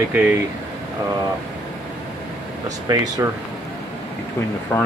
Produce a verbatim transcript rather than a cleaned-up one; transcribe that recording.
Make a, uh, a spacer between the furnace.